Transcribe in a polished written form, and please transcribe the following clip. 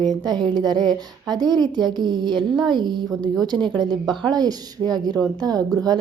ಅಂತ ಹೇಳಿದ್ದಾರೆ. ಅದೇ ರೀತಿಯಾಗಿ ಎಲ್ಲ ಈ ಒಂದು ಯೋಜನೆಗಳಲ್ಲಿ ಬಹಳ ಯಶಸ್ವಿಯಾಗಿರುವಂಥ ಗೃಹ.